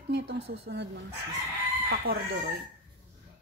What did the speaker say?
Nitong susunod, mga sis, pa-corduroy.